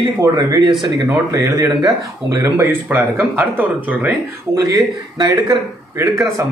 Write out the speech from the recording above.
போடுற வீடியோஸை நீங்கள் நோட்டில் எழுதிடுங்க, உங்களுக்கு ரொம்ப யூஸ்ஃபுல்லாக இருக்கும். அடுத்த ஒரு சொல்கிறேன், உங்களுக்கு நான் எடுக்கிற.